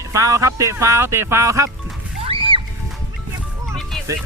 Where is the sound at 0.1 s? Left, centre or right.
Centre.